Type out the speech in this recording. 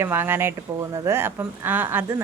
വാങ്ങാനായിട്ട് പോകുന്നത്. അപ്പം അത്.